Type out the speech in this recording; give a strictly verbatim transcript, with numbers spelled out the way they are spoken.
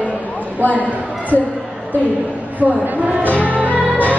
One, two, three, four.